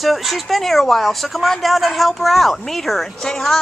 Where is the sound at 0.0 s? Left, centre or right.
Centre.